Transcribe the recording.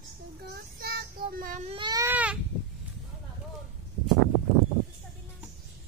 Gusto ko, Mama.